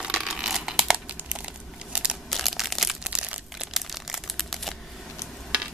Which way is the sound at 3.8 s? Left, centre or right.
Centre.